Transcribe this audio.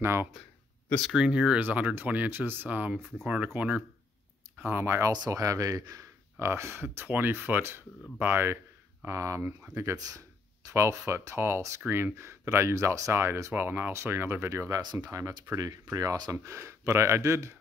Now, this screen here is 120 inches from corner to corner. I also have a 20 foot by, I think it's 12 foot tall screen that I use outside as well. And I'll show you another video of that sometime. That's pretty, pretty awesome. But I did